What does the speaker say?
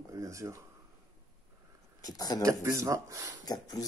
Bien sûr. Qui est très neuve. 4 plus 20. 4 plus.